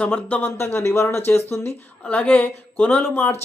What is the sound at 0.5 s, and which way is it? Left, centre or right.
Speech, left.